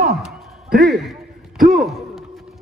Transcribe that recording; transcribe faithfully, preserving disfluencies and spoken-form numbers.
Three, two.